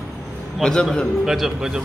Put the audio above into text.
गजब झालं. गजब गजब.